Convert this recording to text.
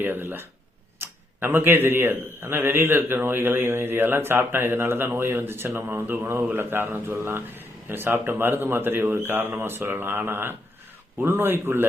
முடியாதுல்ல, நமக்கே தெரியாது. ஆனால் வெளியில் இருக்கிற நோய்களை இவன் இதெல்லாம் சாப்பிட்டான், இதனால தான் நோய் வந்துச்சுன்னு நம்ம வந்து உணவுகளை காரணம் சொல்லலாம், இவன் சாப்பிட்ட மருந்து மாத்திரையை ஒரு காரணமாக சொல்லலாம். ஆனால் உள்நோய்க்குள்ள